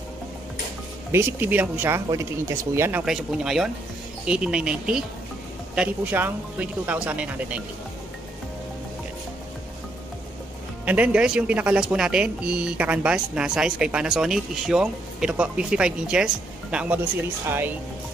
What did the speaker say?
Basic TV lang po siya, 43 inches po yan. Ang presyo po niya ngayon, 18,990. Dati po siyang 22,990. Yan. And then guys, yung pinaka-last po natin, i-canvas na size kay Panasonic is yung, ito po, 55 inches na ang model series ay